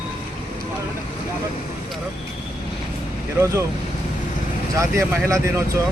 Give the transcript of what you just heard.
నమస్కారం. ఈరోజు జాతీయ మహిళా దినోత్సవం.